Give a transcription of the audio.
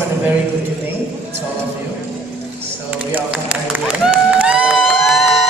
And a very good evening to all of you. So we are from Ario Band.